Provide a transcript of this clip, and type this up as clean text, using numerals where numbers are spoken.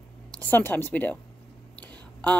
Sometimes we do.